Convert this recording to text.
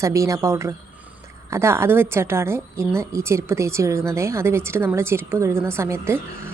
Sabeena powder, അത് വെച്ചിട്ടാണ് ഇന്ന് ഈ ചെരുപ്പ് തേച്ച് കഴുകുന്നത്. അത് വെച്ചിട്ട് നമ്മൾ ചെരുപ്പ് കഴുകുന്ന സമയത്ത്